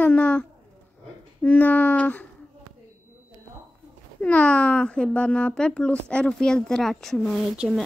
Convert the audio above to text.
Chyba na P plus R wiatraczno jedziemy.